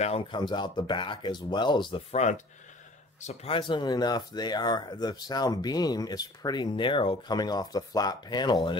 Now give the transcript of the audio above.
Sound comes out the back as well as the front. Surprisingly enough, the sound beam is pretty narrow coming off the flat panel, and